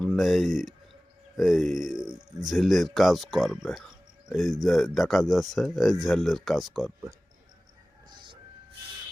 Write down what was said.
এই এই ঝিলের কাজ করবে। এই যে দেখা যাচ্ছে, এই ঝিলের কাজ করবে।